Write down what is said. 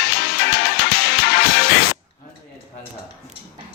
반사해야지, 반사.